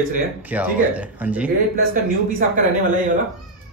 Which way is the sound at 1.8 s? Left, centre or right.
Right.